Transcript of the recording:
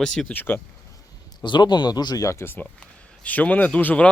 Сіточка. Зроблено дуже якісно. Що мене дуже вразило,